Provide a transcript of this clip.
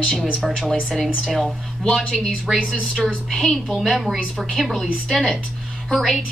She was virtually sitting still. Watching these races stirs painful memories for Kimberly Stennett. Her